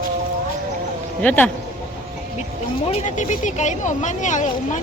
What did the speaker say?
જોતા. મૂડી નથી બીતી કઈ ઉમાની આવે.